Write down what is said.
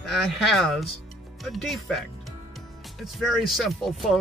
that has a defect. It's very simple, folks.